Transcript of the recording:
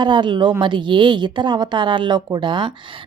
మరి ఏ ఇతర అవతారాల్లో కూడా.